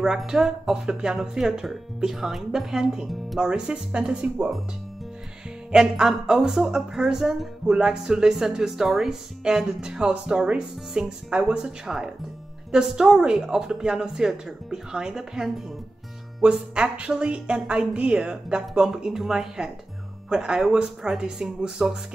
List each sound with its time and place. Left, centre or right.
0.3 s speech: centre
3.3 s a woman's voice: right
5.7 s a woman's voice: centre
11.8 s speech: centre
16.4 s a woman's voice: right